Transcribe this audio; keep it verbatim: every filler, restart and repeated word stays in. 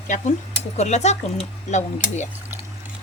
की आपण कुकरला झाकून लावून घेऊया.